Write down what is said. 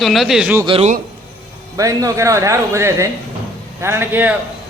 નથી શું કરવું, બંધ ન કરાવવા સારું બધા થઈને, કારણ કે.